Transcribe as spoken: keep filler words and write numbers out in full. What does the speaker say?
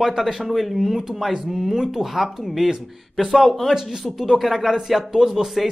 Pode estar deixando ele muito, mas muito rápido mesmo. Pessoal, antes disso tudo, eu quero agradecer a todos vocês.